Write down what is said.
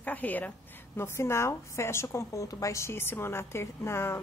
Carreira. No final, fecho com ponto baixíssimo na